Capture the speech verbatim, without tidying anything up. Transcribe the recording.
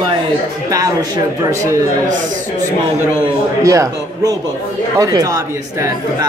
Like battleship versus small little Yeah. robo, robo. Okay. And it's obvious that the